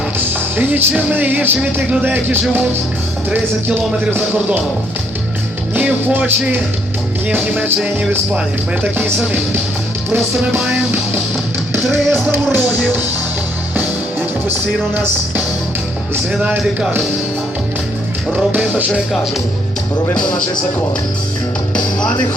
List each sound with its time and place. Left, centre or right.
0.2 s music: right
6.1 s music: right
11.9 s music: right
16.4 s music: centre
18.5 s music: right
20.1 s speech: centre